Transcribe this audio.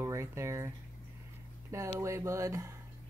Right there. Get out of the way, bud.